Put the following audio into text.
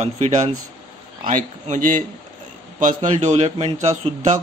Confidence म्हणजे personal डेव्हलपमेंटचा सुद्धा.